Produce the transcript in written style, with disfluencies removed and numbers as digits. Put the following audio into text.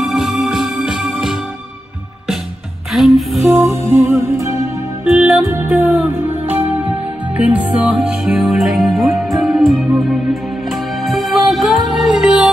Thành phố buồn lắm tơ vương, cơn gió chiều lạnh buốt tâm hồn và con đường.